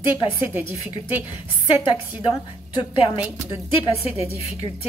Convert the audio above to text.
Dépasser des difficultés. Cet accident te permet de dépasser des difficultés.